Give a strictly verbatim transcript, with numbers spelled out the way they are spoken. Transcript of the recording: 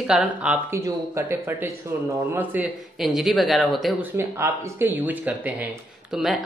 कारण आपकी जो कटे फटे नॉर्मल से इंजरी वगैरह होते हैं उसमें आप इसके यूज करते हैं। तो मैं।